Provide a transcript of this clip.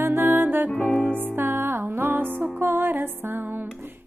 Nada custa ao nosso coração.